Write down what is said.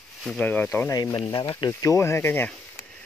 Rồi tối nay mình đã bắt được chúa ha cả nhà.